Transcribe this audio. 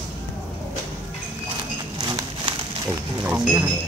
Ồ, cái này xịn.